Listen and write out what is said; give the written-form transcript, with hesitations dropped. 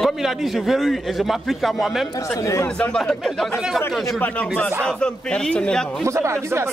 Comme il a dit, je verrouille et je m'applique à moi-même. Dans un carcan juridique qui n'existe pas. Dans un pays, il y a Moussa Ba, gis nga.